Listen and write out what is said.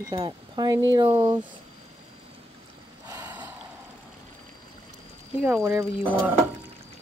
You got pine needles. You got whatever you want.